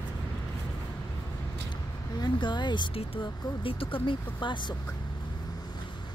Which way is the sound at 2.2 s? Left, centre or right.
Left.